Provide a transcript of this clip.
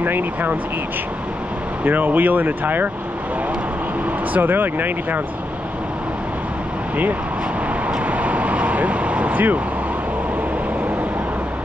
90 pounds each. You know, a wheel and a tire. So they're like 90 pounds. Yeah. It's you.